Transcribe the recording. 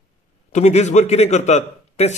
तुमी दीसभर कितें करतात तें.